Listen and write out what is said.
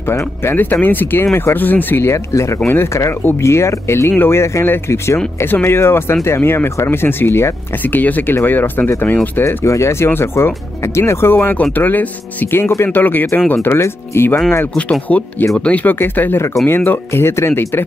Disparo. Pero antes también, si quieren mejorar su sensibilidad, les recomiendo descargar UpGear. El link lo voy a dejar en la descripción. Eso me ha ayudado bastante a mí a mejorar mi sensibilidad, así que yo sé que les va a ayudar bastante también a ustedes. Y bueno, ya decíamos el juego. Aquí en el juego van a controles. Si quieren copian todo lo que yo tengo en controles y van al Custom HUD. Y el botón disparo que esta vez les recomiendo es de 33.